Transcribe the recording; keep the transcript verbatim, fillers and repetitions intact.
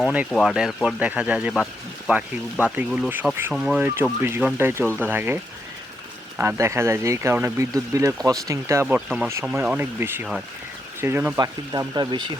অনেক ওয়াট। এরপর দেখা যায় যে পাখি বাতিগুলো সব সময় চব্বিশ ঘন্টায় চলতে থাকে। আর দেখা যায় যে এই কারণে বিদ্যুৎ বিলের কস্টিংটা বর্তমান সময়ে অনেক বেশি হয়, সেই জন্য পাখির দামটা বেশি।